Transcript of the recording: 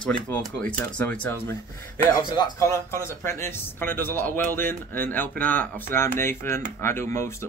24 cut, so he tells me. Yeah, obviously that's Connor. Connor's apprentice. Connor does a lot of welding and helping out. Obviously I'm Nathan. I do most of